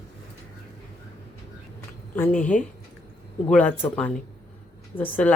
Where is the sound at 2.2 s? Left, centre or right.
Centre.